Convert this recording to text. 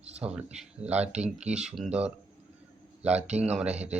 সব লাইটিং, কি সুন্দর লাইটিং। আমরা হেঁটে।